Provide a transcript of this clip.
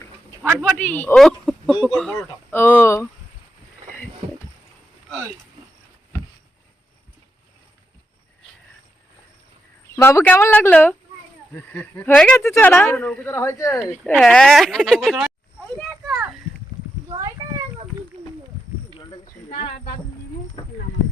ফটফটি। ও ও বাবু কেমন লাগলো? হয়ে গেছে চড়া? হ্যাঁ। এই দেখো, জলটা দেখো কি সুন্দর।